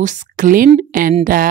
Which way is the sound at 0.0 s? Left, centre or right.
Right.